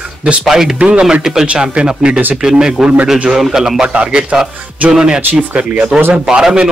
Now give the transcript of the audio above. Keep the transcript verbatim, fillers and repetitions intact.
Despite being a multiple champion अपनी discipline में gold medal जो है उनका लंबा टारगेट था जो उन्होंने अचीव कर लिया। दो हज़ार बारह में।